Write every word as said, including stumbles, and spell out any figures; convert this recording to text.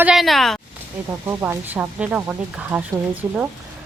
যায় না। এই দেখো, বাড়ির সামনে না অনেক ঘাস হয়েছিল।